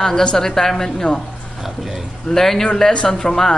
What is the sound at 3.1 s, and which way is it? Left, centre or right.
Speech, centre.